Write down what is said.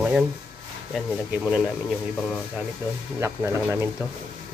Ngayon, yan, nilagay muna namin yung ibang mga gamit doon. Lock na lang namin to.